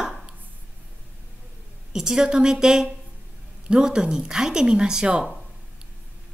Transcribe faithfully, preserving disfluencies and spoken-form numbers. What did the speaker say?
一度止めてノートに書いてみましょう。